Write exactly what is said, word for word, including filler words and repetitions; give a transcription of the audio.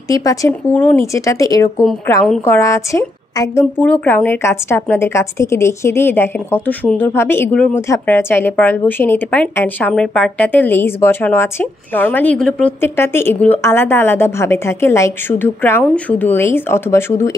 দেখতেই পাচ্ছেন পুরো নিচেটাতে এরকম ক্রাউন করা আছে। একদম পুরো ক্রাউনের কাজটা আপনাদের কাছ থেকে দেখিয়ে দিয়ে দেখেন কত সুন্দরভাবে। এগুলোর মধ্যে আপনারা চাইলে পার্ল বসিয়ে নিতে পারেন। অ্যান্ড সামনের পার্টটাতে লেস বসানো আছে। নর্মালি এগুলো প্রত্যেকটাতে এগুলো আলাদা আলাদাভাবে থাকে, লাইক শুধু ক্রাউন, শুধু লেস অথবা শুধু।